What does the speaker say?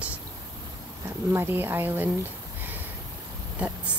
That muddy island that's